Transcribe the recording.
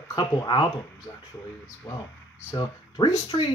A couple albums, actually, as well. So, Three Street.